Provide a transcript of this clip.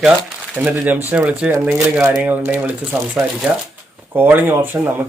എന്നിട്ട് ജംഷിനെ വിളിച്ച് എന്തെങ്കിലും കാര്യങ്ങളുണ്ടെങ്കിൽ വിളിച്ച് സംസാരിക്കുക. കോളിംഗ് ഓപ്ഷൻ നമുക്ക്.